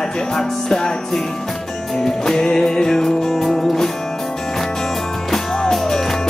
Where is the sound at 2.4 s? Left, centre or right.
Centre.